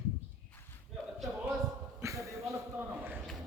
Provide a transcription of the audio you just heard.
Bitta bo'g'oz, bitta bebola, bitta ona.